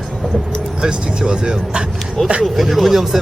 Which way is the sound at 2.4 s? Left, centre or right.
Centre.